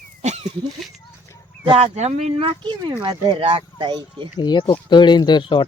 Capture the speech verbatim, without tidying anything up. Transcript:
આ જમીનમાં કેમી માથે રાખતા છે? એક તોડીને તો.